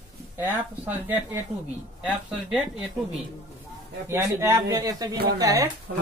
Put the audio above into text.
F such that A to B, F such that A to B, यानी F ए से B में क्या है?